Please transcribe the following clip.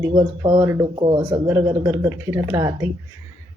दिवसभर डोकं असं गरगर गरगर फिरत राहते.